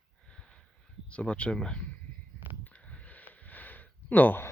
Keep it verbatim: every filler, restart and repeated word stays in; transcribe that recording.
Zobaczymy. No.